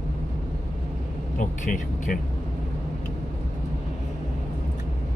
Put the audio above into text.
오케이, 오케이.